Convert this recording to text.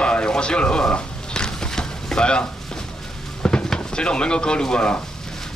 啊，用我烧就好啊。来啊，这拢毋免阁考虑啊啦。